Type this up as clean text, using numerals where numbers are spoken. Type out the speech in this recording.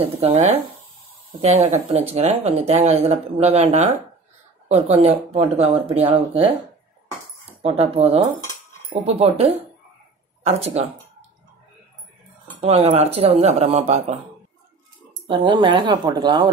சேர்த்துக்கோங்க. தேங்காய் கட் பண்ணி வச்சுக்கிறேன். கொஞ்சம் தேங்காய் இதில் இவ்வளோ வேண்டாம், ஒரு கொஞ்சம் போட்டுக்கலாம், ஒரு பிடி அளவுக்கு போட்டால் போதும். உப்பு போட்டு அரைச்சிக்கலாம். வாங்க அரைச்சிட்டு வந்து அப்புறமா பார்க்கலாம். பாருங்கள், மிளகாய் போட்டுக்கலாம். ஒரு